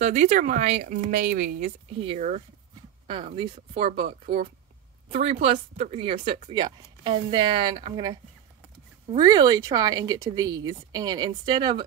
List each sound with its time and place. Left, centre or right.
0.0 s speech: right